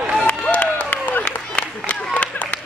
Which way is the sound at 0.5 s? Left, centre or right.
Left.